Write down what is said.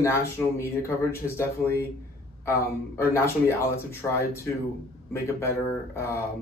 National media coverage has definitely, or national media outlets have tried to make a better